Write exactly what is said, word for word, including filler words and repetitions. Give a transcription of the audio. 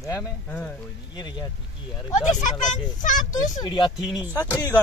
वहम है? कोई नहीं, ये रियायती की यार, ओ ते सरपंच साहब तुस। एड़ी हाथी नहीं। सच्ची।